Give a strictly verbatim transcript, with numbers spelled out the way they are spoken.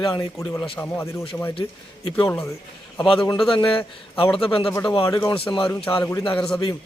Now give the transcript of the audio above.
ഈ കുടിവെള്ളക്ഷാമം അതിരൂക്ഷമായിട്ട് ഇപ്പോൾ ഉള്ളത്. അപ്പോൾ അതുകൊണ്ട് തന്നെ അവിടുത്തെ ബന്ധപ്പെട്ട വാർഡ് കൗൺസിലർമാരും ചാലക്കുടി നഗരസഭയും.